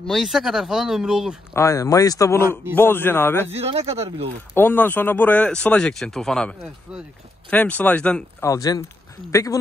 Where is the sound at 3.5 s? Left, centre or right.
Centre.